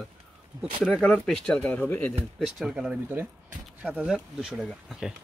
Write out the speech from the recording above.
প্রত্যেকটা colour pastel colour হবে। এই দেখেন পেস্টাল কালারের ভিতরে 7200 টাকা। ওকে।